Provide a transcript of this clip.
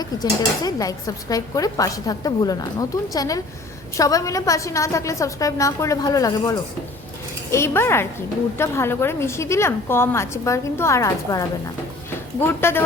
Kitchen টেলসে like subscribe করে পাশে থাকতে ভুলো না। নতুন চ্যানেল, সবাই মিলে পাশে না থাকলে, সাবস্ক্রাইব না করলে ভালো লাগে বলো? এইবার আর কি গুড়টা ভালো করে মিশিয়ে দিলাম, কম আছে এবার কিন্তু আর আঁচ বাড়াবে না। গুড়টা দেওয়া।